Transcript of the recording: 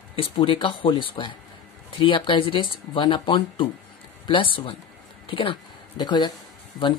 इस पूरे का होल स्क्वायर, 3 आपका as it is 1/2 plus 1, ठीक है ना। देखो इधर 1।